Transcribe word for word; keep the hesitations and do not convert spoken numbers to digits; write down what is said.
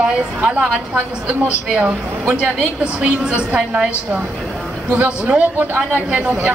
Weiß, aller Anfang ist immer schwer und der Weg des Friedens ist kein leichter. Du wirst Lob und Anerkennung.